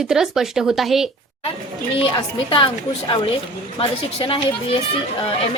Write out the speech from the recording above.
चित्र स्पष्ट होत आहे. मी अस्मिता अंकुश आवळे. माझं शिक्षण आहे BSc M.